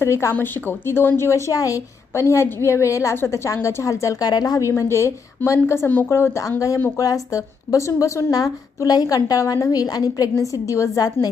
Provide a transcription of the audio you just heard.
सगळी कामं शिकव. ती दोन जीवाशी आहे, पण ह्या वेळेला स्वतःच्या अंगाची हालचाल करायला हवी, म्हणजे मन कसं मोकळं होतं, अंग हे मोकळं असतं. बसून बसून ना तुलाही कंटाळवाणं होईल आणि प्रेग्नन्सीत दिवस जात नाही.